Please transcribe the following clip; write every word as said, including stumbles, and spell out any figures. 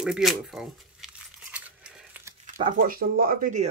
Beautiful. But I've watched a lot of videos.